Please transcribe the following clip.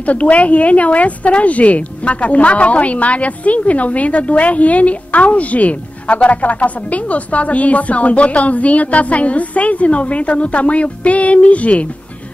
Do RN ao Extra G. Macacão. O macacão em malha, R$ 5,90 do RN ao G. Agora aquela calça bem gostosa com botão com botãozinho, tá saindo R$ 6,90 no tamanho PMG.